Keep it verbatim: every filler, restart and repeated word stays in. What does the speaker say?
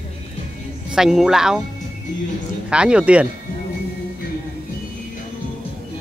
Xanh ngũ lão, khá nhiều tiền.